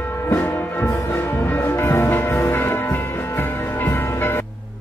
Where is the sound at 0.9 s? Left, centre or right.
Left.